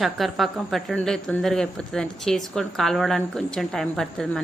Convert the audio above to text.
చక్కెర పాకం పట్టడం తొందరగా అయిపోతుంది. అంటే చేసుకోవడం కాలవడానికి కొంచెం టైం పడుతుంది.